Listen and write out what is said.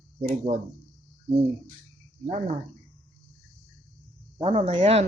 Very good. Wala na. Paano na yan?